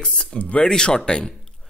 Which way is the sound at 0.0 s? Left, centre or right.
Left.